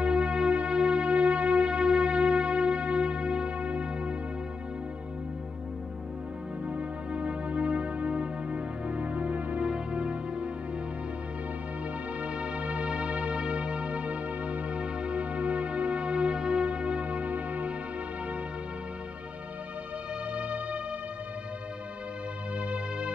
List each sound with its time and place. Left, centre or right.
0.0 s music: right
6.7 s music: right
12.2 s music: right
20.3 s music: right
22.7 s music: right